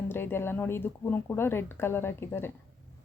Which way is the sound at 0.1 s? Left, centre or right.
Centre.